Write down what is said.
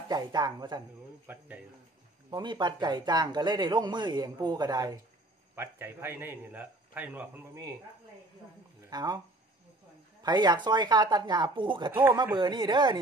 จัยจ้างว่าซั่น โอ้ย ปัจจัย บ่มีปัจจัยจ้างก็เลยได้ลงมือเองปู่ก็ได้ ปัจจัยภายในนี่ละ ภายนอกมันบ่มี เอา ไผอยากซอยค่าตัดหญ้าปู่ก็โทรมาเบอร์นี้เด้อนี่